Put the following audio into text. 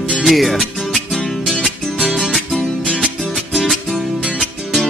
Yeah.